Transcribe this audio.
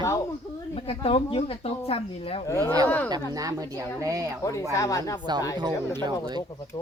มันกระตกอยู่กระตกซ้ำนี่แล้ว แล้วดำนามื้อเดียวแล้ว พอดีสาวัน สองทงพี่น้องเอ้ย